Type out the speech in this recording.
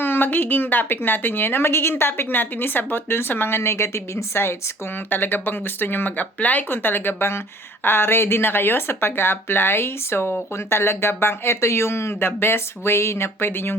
Magiging topic natin ngayon? Ang magiging topic natin is about dun sa mga negative insights. Kung talaga bang gusto nyo mag-apply, kung talaga bang ready na kayo sa pag-apply. So, kung talaga bang ito yung the best way na pwede nyo